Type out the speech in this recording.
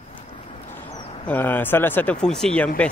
Salah satu fungsi yang best.